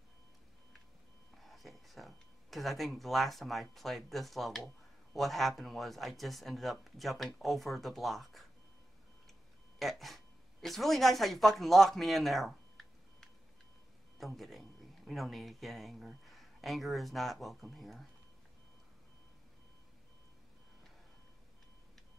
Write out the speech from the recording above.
Okay, so, because I think the last time I played this level, what happened was I just ended up jumping over the block. Yeah, it's really nice how you fucking lock me in there. Don't get angry. We don't need to get angry. Anger is not welcome here.